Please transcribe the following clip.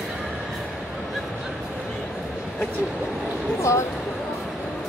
Ладно.